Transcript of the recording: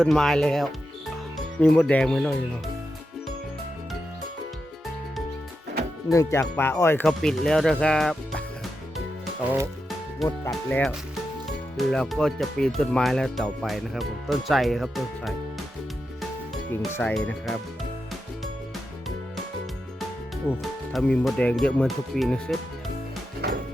ต้นไม้แล้ว มีมดแดงไหมน้อยเนาะ เนื่องจากป่าอ้อยเขาปิดแล้วนะครับ เขางดตัดแล้ว เราก็จะปีนต้นไม้แล้วต่อไปนะครับผมต้นไทรครับต้นไทร กิ่งไทรนะครับ โอ้ถ้ามีมดแดงเยอะเหมือนทุกปีนะเซ็ต